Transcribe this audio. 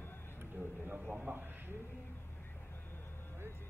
De l'avoir marché.